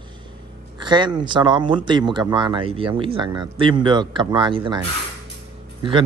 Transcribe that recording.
Khen, sau đó muốn tìm một cặp loa này thì em nghĩ rằng là tìm được cặp loa như thế này gần.